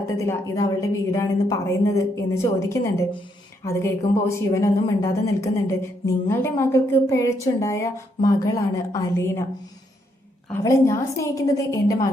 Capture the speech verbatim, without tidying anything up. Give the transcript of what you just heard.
അർത്ഥത്തിലാ ഇത് അവളുടെ വീടാണെന്ന് പറയുന്നത് എന്ന് ചോദിക്കുന്നുണ്ട്. അത് കേൾക്കുമ്പോൾ ശിവനൊന്നും മിണ്ടാതെ നിൽക്കുന്നുണ്ട്. നിങ്ങളുടെ മകൾക്ക് പിഴച്ചുണ്ടായ മകളാണ് അലീന. അവളെ ഞാൻ സ്നേഹിക്കുന്നത് എന്റെ മകൾ.